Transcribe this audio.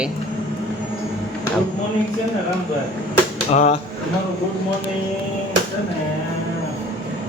Good morning છે ને રામભાઈ? હા. તમારું ગુડ મોર્નિંગ છે ને.